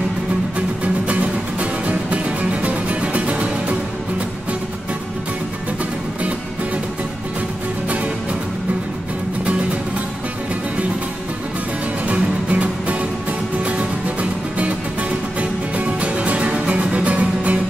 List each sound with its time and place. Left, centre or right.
0.6 s music: right
12.1 s music: right
15.8 s music: right